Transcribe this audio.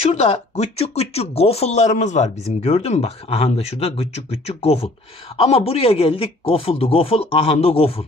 Şurada küçük küçük gofullarımız var bizim, gördün mü bak. Aha da şurada küçük küçük goful. Ama buraya geldik, gofuldu goful, aha da goful.